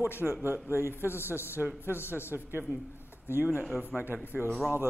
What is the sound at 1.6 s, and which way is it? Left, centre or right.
Speech, right.